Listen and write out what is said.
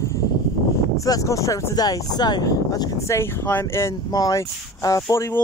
So let's concentrate with today. So, as you can see, I'm in my body.